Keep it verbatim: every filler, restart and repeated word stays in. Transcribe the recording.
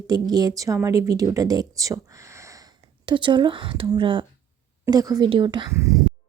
গিয়েছো, আমার এই ভিডিওটা দেখছো। তো চলো তোমরা দেখো ভিডিওটা।